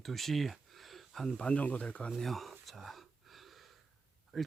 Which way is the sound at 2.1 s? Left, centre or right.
Centre.